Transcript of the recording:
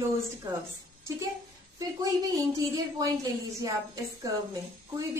Closed curves, ठीक है। फिर कोई भी इंटीरियर पॉइंट ले लीजिए आप इस कर्व में, कोई भी।